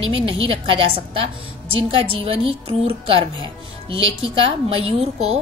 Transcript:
में नहीं रखा जा सकता जिनका जीवन ही क्रूर कर्म है। लेखिका मयूर को